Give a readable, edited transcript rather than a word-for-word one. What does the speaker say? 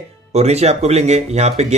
और नीचे आपको मिलेंगे यहाँ पे।